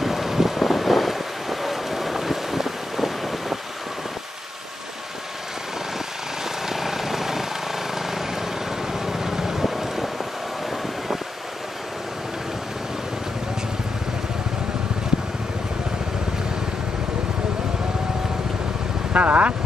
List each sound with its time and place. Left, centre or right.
0.0 s boat: centre
6.4 s vehicle: centre
19.1 s vehicle: right